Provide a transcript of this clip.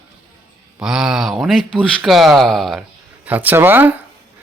বাহ, অনেক পুরস্কার। আচ্ছা বা।